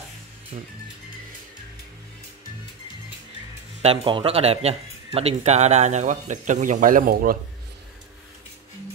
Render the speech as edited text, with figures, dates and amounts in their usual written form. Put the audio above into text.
Tem còn rất là đẹp nha, Made in Canada nha các bác, đặc trưng của dòng 701 rồi.